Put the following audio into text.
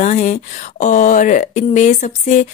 हैं और इनमें सबसे।